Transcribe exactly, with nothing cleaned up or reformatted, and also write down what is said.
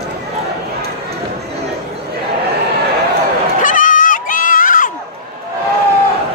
Come on, Dan!